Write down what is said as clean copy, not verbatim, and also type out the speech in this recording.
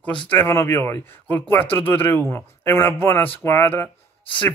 Con Stefano Pioli, col 4-2-3-1, è una buona squadra? Si.